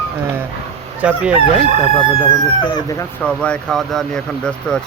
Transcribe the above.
চাপিয়ে যায়। তারপর আপনার দেখেন সবাই খাওয়া দাওয়া নিয়ে এখন ব্যস্ত আছে।